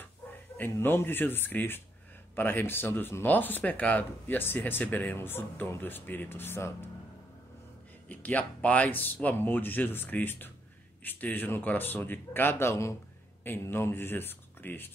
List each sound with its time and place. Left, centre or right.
0.7 s speech: left
8.1 s speech: left